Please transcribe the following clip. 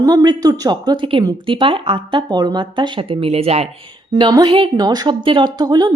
মৃত্যুর চক্র থেকে মুক্তি পায়, আত্মা পরমাত্মার সাথে মিলে যায়। নমঃের ন শব্দের অর্থ হল।